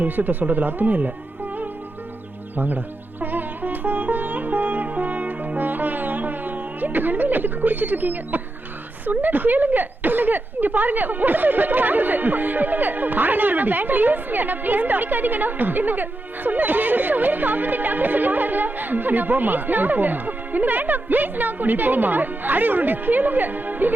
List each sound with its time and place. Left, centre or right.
0.0 s a woman's voice: right
2.6 s music: right
9.0 s a woman's voice: right